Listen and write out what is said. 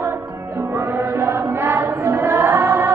The word of God is enough.